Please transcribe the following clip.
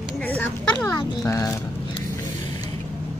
Udah lapar lagi. Bentar.